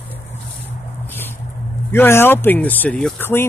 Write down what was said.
You're helping the city. You're cleaning.